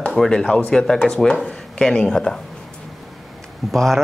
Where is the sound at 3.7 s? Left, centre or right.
Centre.